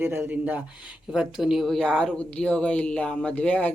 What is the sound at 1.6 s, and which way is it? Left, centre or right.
A woman's voice, centre.